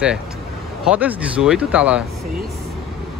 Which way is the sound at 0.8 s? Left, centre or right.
Centre.